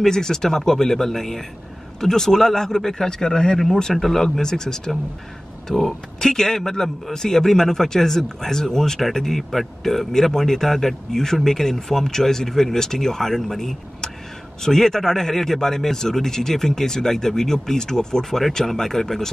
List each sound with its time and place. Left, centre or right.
0.0 s speech: centre